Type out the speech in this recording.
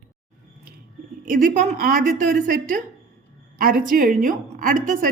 ഇതിപ്പം ആദ്യത്തെ ഒരു സെറ്റ് അരച്ചു കഴിഞ്ഞു. അടുത്ത.